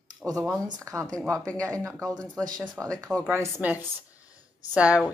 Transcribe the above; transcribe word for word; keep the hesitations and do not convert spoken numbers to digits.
other ones. I can't think what I've been getting, not Golden Delicious, what are they called? Granny Smith's. So.